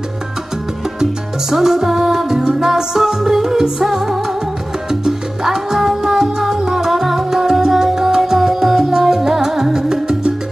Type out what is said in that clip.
Solo dame una sonrisa. La, la, la, la, la, la, la, la, la, la, la, la, la.